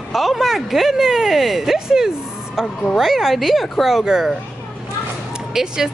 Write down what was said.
Oh my goodness. This is a great idea, Kroger. It's just